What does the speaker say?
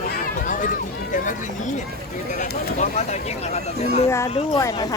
มีเรือด้วยนะคะ